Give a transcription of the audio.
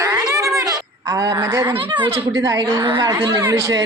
മറ്റേ പൂച്ചക്കുട്ടി നായ്ക്കളൊന്നും വളർത്തുന്നുണ്ട് ഇംഗ്ലീഷുകാർ.